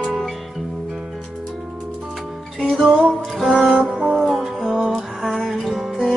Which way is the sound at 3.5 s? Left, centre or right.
Centre.